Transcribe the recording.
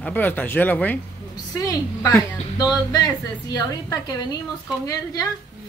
Ah, pero hasta Xela fue. Sí, vaya, dos veces. Y ahorita que venimos con él ya.